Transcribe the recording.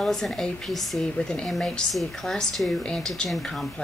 As an APC with an MHC class II antigen complex.